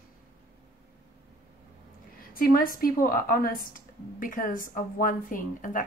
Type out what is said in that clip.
See, most people are honest because of one thing, and that